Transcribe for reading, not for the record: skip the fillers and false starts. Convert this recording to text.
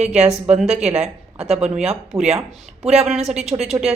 Gas बंद केला आहे. आता बनवूया पुऱ्या. पुऱ्या बनवण्यासाठी छोटे छोटे.